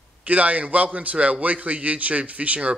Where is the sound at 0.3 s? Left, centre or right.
Right.